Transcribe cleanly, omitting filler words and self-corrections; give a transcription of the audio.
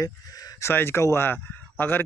Size का हुआ है। अगर।